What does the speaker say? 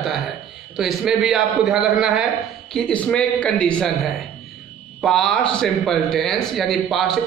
है। तो इसमें भी आपको ध्यान रखना है कि इसमें एक कंडीशन है, past simple tense यानी पास्ट।